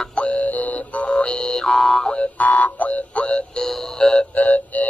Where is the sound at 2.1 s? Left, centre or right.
Left.